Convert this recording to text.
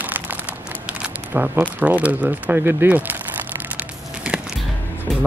$5 for all those. That's probably a good deal. This was